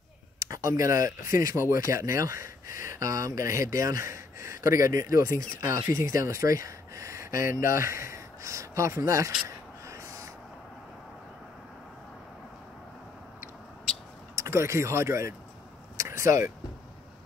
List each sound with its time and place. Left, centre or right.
0.4 s speech: right
9.8 s snort: right
14.3 s speech: right
16.0 s a sound: right